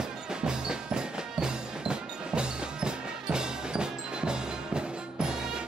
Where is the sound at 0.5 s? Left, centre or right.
Right.